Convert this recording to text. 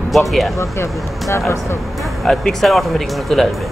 বকেয়া। বকেয়া বিল, 4 বছর। আর পিকচার অটোমেটিক চলে আসবে।